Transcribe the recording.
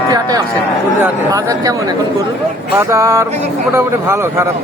হাটে আসেন, বাজার কেমন এখন গরুর? বাজার মোটামুটি ভালো, খারাপ।